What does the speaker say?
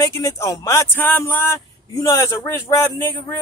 Making it on my timeline, you know, as a rich rap nigga, real.